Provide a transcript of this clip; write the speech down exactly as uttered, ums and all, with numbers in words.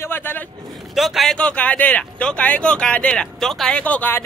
Toca eco cadera, toca eco cadera, toca eco cadera.